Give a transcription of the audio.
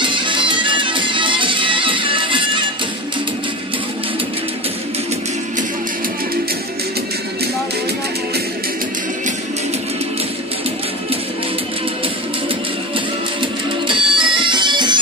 (no speech)